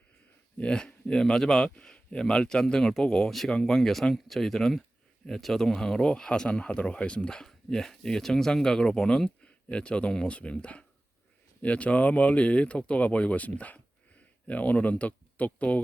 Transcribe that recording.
예, 마지막 말잔등을 보고 시간 관계상 저희들은 저동항으로 하산하도록 하겠습니다. 예, 이게 정상각으로 보는 저동 모습입니다. 예, 저 멀리 독도가 보이고 있습니다. 예, 오늘은 독도.